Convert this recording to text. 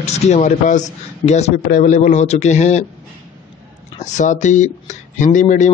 की हमारे पास gas paper available हो चुके हैं। साथ ही हिंदी मीडियम।